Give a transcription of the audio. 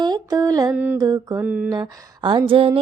చేతులందుకున్న.